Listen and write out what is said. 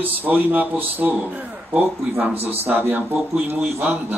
Swoim apostołom: pokój wam zostawiam, pokój mój wam dam.